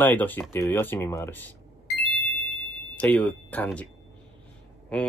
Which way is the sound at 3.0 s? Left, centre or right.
Centre.